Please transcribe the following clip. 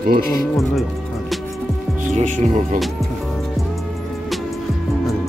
Boş. Onda yok. Hadi. Sıra şunu bakalım. Hadi.